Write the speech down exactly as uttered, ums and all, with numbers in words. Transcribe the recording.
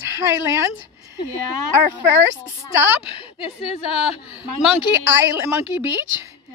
Thailand. Yeah. Our first stop. This is uh, Monkey Island, Monkey Beach.